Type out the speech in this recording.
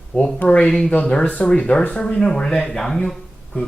Operating the nursery. Nursery는 원래 양육 그